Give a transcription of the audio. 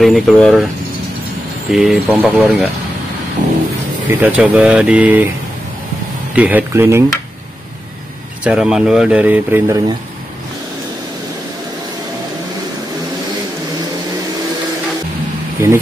Ini keluar di pompa, keluar nggak? Kita coba di head cleaning secara manual dari printernya. Ini.